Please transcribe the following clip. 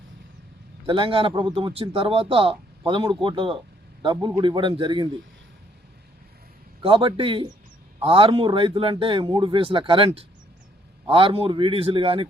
తెలంగాణ ప్రభుత్వం వచ్చిన తర్వాత 13 కోట్ల డబ్బులు కూడా ఇవ్వడం జరిగింది. కాబట్టి ఆర్మూర్ రైతులంటే 3 ఫేస్ల కరెంట్, ఆర్మూర్ వీడీసీలు కానీ.